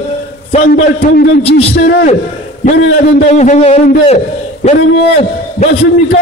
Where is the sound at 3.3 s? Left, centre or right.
Left.